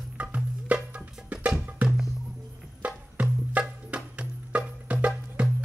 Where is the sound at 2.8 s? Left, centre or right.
Centre.